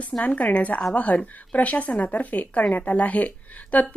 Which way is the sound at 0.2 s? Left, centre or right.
Left.